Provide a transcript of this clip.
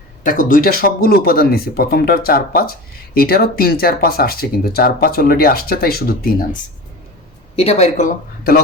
দেখো দুইটা সবগুলো উপাদান নিছে, প্রথমটার 4 5, এটারও 3 4 5 আসছে, কিন্তু 4 5 অলরেডি আসছে, তাই শুধু 3 আনছে। এটা বাইর করলাম। তাহলে।